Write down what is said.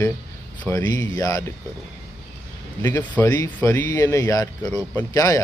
ફરી યાદ કરો, એટલે કે ફરી ફરી એને યાદ કરો. પણ ક્યાં?